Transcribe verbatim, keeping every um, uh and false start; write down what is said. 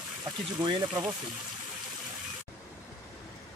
aqui de Goiânia para vocês.